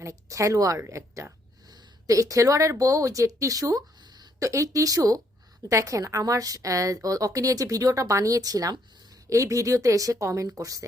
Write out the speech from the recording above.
মানে খেলোয়াড় একটা। তো এই খেলোয়াড়ের বউ ওই যে টিস্যু, তো এই টিস্যু দেখেন আমার ওকে নিয়ে যে ভিডিওটা বানিয়েছিলাম, এই ভিডিওতে এসে কমেন্ট করছে।